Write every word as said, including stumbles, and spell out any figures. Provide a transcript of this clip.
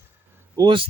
Ось.